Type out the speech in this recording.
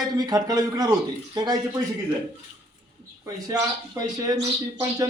तुम्ही खटकाला विकणार होते, त्या गायचे पैसे किती झाले? पैसे मी ती 95.